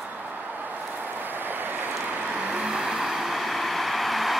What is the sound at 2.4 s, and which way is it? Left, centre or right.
Vehicle, right.